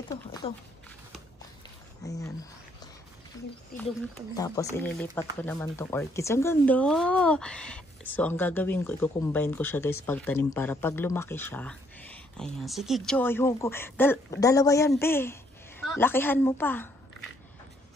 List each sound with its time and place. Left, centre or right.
0.1 s speech: centre
2.0 s speech: centre
3.7 s speech: left
4.4 s speech: centre